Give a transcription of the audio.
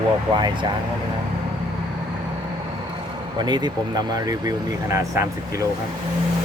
วัวควายช้างนะครับ วันนี้ที่ผมนำมารีวิวมีขนาด 30 กิโลครับ